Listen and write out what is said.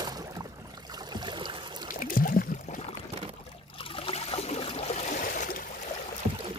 (no speech)